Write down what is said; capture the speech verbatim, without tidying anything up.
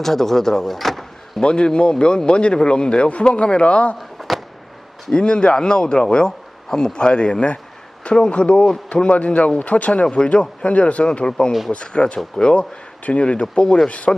차도 그러더라고요. 먼지 뭐 먼지는 별로 없는데요. 후방 카메라 있는데 안 나오더라고요. 한번 봐야 되겠네. 트렁크도 돌 맞은 자국, 터치한 자국 보이죠? 현재로서는 돌빵 먹고 스크래치 없고요. 뒷유리도 뽀글이 없이.